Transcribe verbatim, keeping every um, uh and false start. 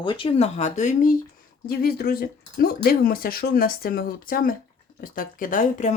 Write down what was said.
Нагадую мій девіз, друзі. Ну, дивимося, що в нас з цими голубцями. Ось так кидаю прямо.